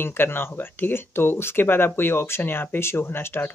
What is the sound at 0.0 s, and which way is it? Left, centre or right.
Speech, left.